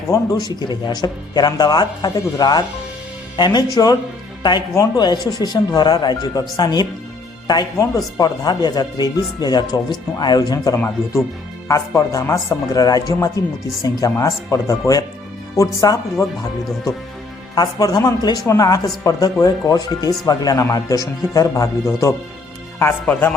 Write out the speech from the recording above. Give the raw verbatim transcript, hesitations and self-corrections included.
Taekwondo શીખી રહ્યા છે, ત્યારે અમદાવાદ ખાતે ગુજરાત એમેચ્યોર ટાઇકવોન્ડો એસોસિએશન દ્વારા રાજ્ય કક્ષાની ટાઇકવોન્ડો સ્પર્ધા બે હજાર ત્રેવીસ બે હજાર ચોવીસનું આયોજન કરવામાં આવ્યું હતું. આ સ્પર્ધામાં સમગ્ર રાજ્યમાંથી મોટી સંખ્યામાં સ્પર્ધકોએ ઉત્સાહપૂર્વક ભાગ લીધો હતો. આ સ્પર્ધામાં અંકલેશ્વરના આઠ સ્પર્ધકોએ કોચ હિતેશ વાઘેલાના માર્ગદર્શન હેઠળ ભાગ લીધો હતો. આ સ્પર્ધામાં.